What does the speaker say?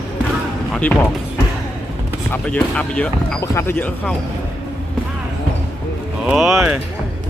เอาที่บอก up ไปเยอะ up ไปเยอะ uppercut ไปเยอะก็เข้า โอ้ย